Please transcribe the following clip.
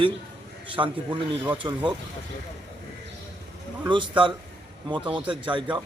শান্তিপূর্ণ নির্বাচন হোক, মানুষ তার মতামতের জায়গা।